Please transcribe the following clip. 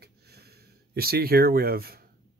You see here we have